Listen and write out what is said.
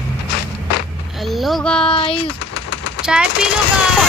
Hello guys, चाय P low guys.